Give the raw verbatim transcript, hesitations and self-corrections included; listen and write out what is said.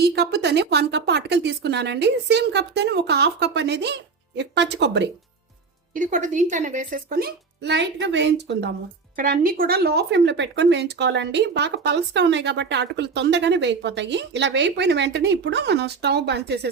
ఈ కప్పుతోనే one cup అటుకలు తీసుకున్నానండి. Same కప్పుతోనే ఒక హాఫ్ కప్ అనేది పచ్చి కొబ్బరి, ఇది కూడా దీంట్లోనే వేసేసుకొని లైట్గా వేయించుకుందాము. ఇక్కడ అన్ని కూడా లో ఫ్లేమ్లో పెట్టుకొని వేయించుకోవాలండి. బాగా పల్స్గా ఉన్నాయి కాబట్టి అటుకులు తొందరగానే వేగిపోతాయి. ఇలా వేగిపోయిన వెంటనే ఇప్పుడు మనం స్టవ్ బంద్ చేసేసుకొని.